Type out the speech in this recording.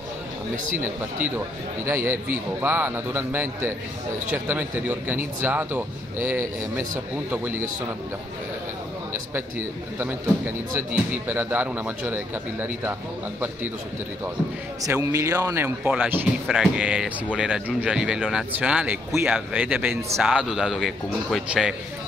A Messina il partito direi è vivo, va naturalmente certamente riorganizzato e messo a punto quelli che sono gli aspetti prettamente organizzativi per dare una maggiore capillarità al partito sul territorio. Se 1 milione è un po' la cifra che si vuole raggiungere a livello nazionale, qui avete pensato, dato che comunque c'è